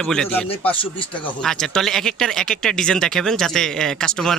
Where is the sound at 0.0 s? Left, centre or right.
Centre.